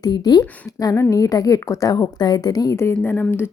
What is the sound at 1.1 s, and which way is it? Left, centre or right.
A woman's voice, left.